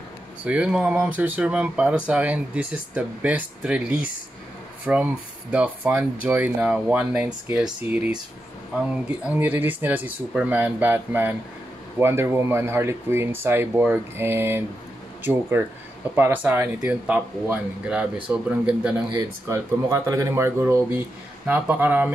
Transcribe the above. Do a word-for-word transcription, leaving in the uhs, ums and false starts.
So yun mga ma'am, sir, sir, ma'am, para sa akin, this is the best release from the Funjoy na one nine scale series. Ang, ang nirelease nila si Superman, Batman, Wonder Woman, Harley Quinn, Cyborg, and Joker. So para sa akin, ito yung top one. Grabe, sobrang ganda ng head sculpt. Kamukha talaga ni Margot Robbie. Napakarami.